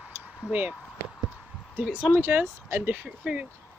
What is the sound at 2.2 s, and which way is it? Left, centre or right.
Speech, right.